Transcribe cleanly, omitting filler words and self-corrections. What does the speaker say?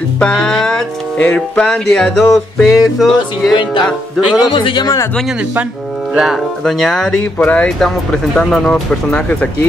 El pan de a 2 pesos. 2.50. ¿Y cómo se llama la dueña del pan? La doña Ari, por ahí estamos presentando a nuevos personajes aquí.